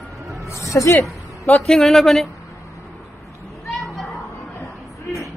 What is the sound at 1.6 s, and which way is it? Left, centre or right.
Speech, centre.